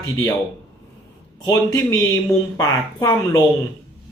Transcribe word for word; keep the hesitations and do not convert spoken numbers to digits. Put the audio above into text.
ทีเดียว คนที่มีมุมปากคว่ำลง